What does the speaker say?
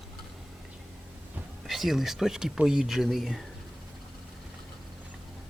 Всі листочки поїджені.